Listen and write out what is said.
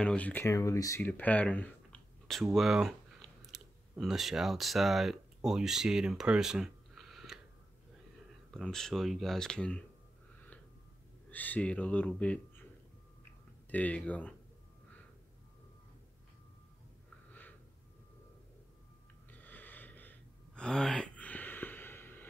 You can't really see the pattern too well unless you're outside or you see it in person, but I'm sure you guys can see it a little bit. There you go. All right.